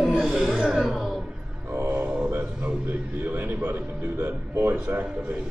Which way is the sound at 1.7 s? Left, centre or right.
Right.